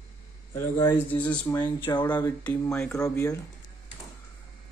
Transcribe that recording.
Hello guys, this is Mayank Chavda with Team Microbeer.